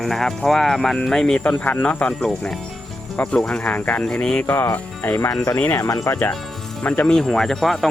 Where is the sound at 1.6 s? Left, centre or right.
Left.